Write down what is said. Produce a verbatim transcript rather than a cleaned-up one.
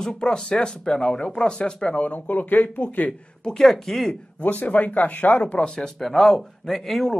O processo penal, né? O processo penal eu não coloquei, por quê? Porque aqui você vai encaixar o processo penal, né, em um